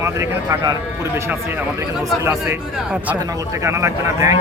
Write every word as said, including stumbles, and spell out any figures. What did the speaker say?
আমাদের এখানে থাকার পরিবেশ আছে, আমাদের এখানে হোস্টেল আছে, আচ্ছা। হাতে নগদ টাকা আনা লাগবে না, ব্যাংক।